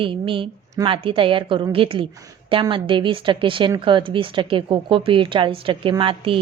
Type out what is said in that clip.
मी माती तयार करून घेतली. त्यामध्ये 20% शेणखत, 20% कोकोपीट, 40% माती.